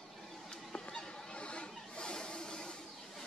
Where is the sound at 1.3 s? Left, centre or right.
Left.